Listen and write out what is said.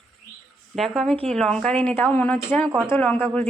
দেখো আমি কি লঙ্কা দিইনি, তাও মনে হচ্ছে যেন কত লঙ্কা করে।